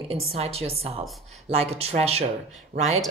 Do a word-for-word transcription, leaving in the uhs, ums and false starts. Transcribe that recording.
Inside yourself, like a treasure, right?